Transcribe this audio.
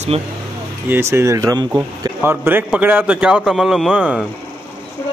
इसमें ये ऐसे ड्रम को और ब्रेक पकड़ा तो क्या होता मालूम?